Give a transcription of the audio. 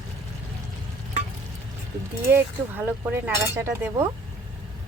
দিয়ে একটু ভালো করে নাড়াচাড়া দেব।